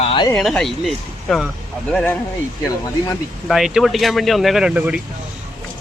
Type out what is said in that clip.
ചായയാണ് ഹൈലൈറ്റ്. അത് വരാനാണ് വെയിറ്റ് ചെയ്യണം. മതി മതി. ഡയറ്റ് പൊട്ടിക്കാൻ വേണ്ടി വന്നേക്കാം രണ്ടും കൂടി.